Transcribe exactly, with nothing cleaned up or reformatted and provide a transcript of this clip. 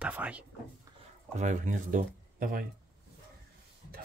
Давай. Давай в гнездо. Давай.